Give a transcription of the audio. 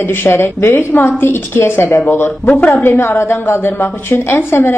Düşərək böyük maddi itkiyə səbəb olur. Bu problemi aradan qaldırmaq üçün ən səmərəli